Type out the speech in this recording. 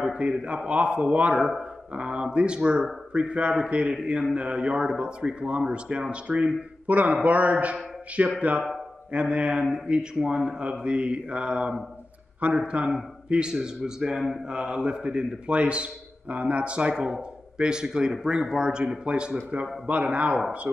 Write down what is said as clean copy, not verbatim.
Fabricated up off the water. These were prefabricated in a yard about 3 kilometers downstream, put on a barge, shipped up, and then each one of the 100-ton pieces was then lifted into place. And that cycle, basically to bring a barge into place, lift up about an hour. So